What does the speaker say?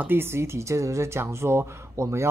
第11题接着就讲说我们要。